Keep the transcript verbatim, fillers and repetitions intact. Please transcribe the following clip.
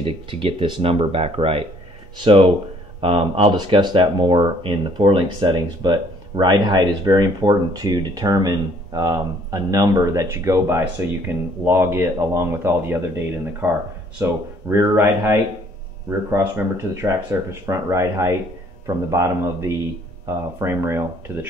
To, to get this number back right. So um, I'll discuss that more in the four link settings, but ride height is very important to determine um, a number that you go by so you can log it along with all the other data in the car. So rear ride height, rear cross member to the track surface, front ride height from the bottom of the uh, frame rail to the